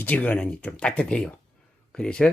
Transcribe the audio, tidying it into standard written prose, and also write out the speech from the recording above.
미지근하니 좀 따뜻해요. 그래서.